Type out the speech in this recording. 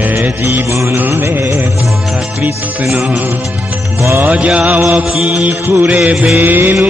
জীৱনৰে সখা কৃষ্ণ, বজাও কি সুৰে বেণু।